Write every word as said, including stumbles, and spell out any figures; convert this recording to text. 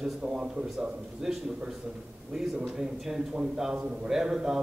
Just don't wanna put ourselves in a position the person leaves and we're paying ten, twenty thousand or whatever thousand.